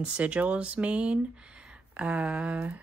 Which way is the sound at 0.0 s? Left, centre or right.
Centre.